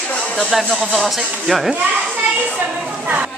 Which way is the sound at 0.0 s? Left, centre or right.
Left.